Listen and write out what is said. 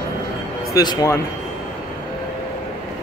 It's this one.